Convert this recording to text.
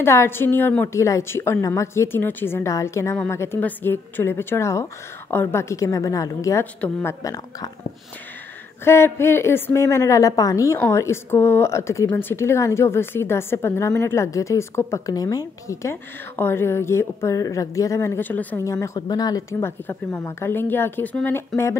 दालचीनी और मोटी इलायची और नमक, ये तीनों चीज़ें डाल के ना मम्मा कहती हैं बस ये चूल्हे पे चढ़ाओ और बाकी के मैं बना लूँगी, आज तुम मत बनाओ खाना। खैर फिर इसमें मैंने डाला पानी और इसको तकरीबन सीटी लगानी थी। ऑब्वियसली 10 से 15 मिनट लग गए थे इसको पकने में, ठीक है। और ये ऊपर रख दिया था, मैंने कहा चलो सेवइयाँ मैं खुद बना लेती हूँ, बाकी का फिर मम्मा कर लेंगे आके। उसमें मैं।